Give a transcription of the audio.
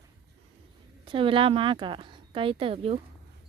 ใช้เวลามากะไกลเติบอยู่